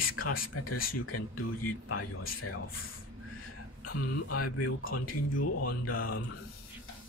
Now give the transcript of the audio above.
Class practice, you can do it by yourself. I will continue on the.